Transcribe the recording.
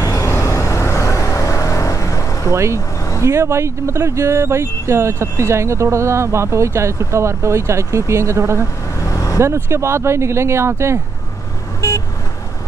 तो भाई ये भाई मतलब जो भाई छत्ती जाएंगे थोड़ा सा, वहाँ पे वही चाय सुट्टा बार पे वही चाय चुई पियेंगे थोड़ा सा, then उसके बाद भाई निकलेंगे यहाँ से।